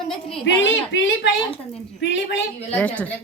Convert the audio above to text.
ಪಿಳ್ಳಿ ಪಿಳ್ಳಿ ಬಳಿ, ಪಿಳ್ಳಿ ಬಳಿ. ಎಷ್ಟು?